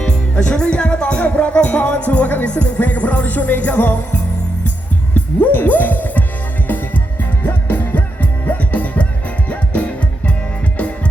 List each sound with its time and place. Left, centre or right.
0.0 s music: centre
5.1 s music: left